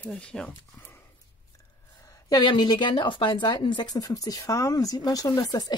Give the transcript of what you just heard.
Ja. Ja, wir haben die Legende auf beiden Seiten, 56 Farben. Sieht man schon, dass das echt